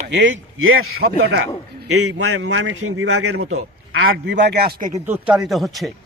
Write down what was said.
এই ইয়েস শব্দটা এই ময়মনসিংহ বিভাগের মতো 8 বিভাগে আজকে কিন্তু উচ্চারিত হচ্ছে।